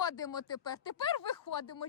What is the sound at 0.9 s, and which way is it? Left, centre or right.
Speech, left.